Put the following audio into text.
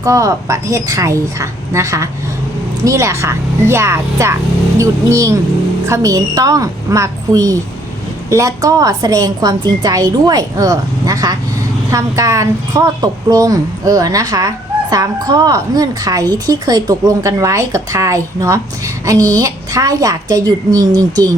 ก็ประเทศไทยค่ะนะคะ นี่แหละค่ะ อยากจะหยุดยิงเขมรต้องมาคุย และก็แสดงความจริงใจด้วยนะคะทำการข้อตกลงนะคะสามข้อเงื่อนไขที่เคยตกลงกันไว้กับไทยเนาะอันนี้ถ้าอยากจะหยุดยิงจริง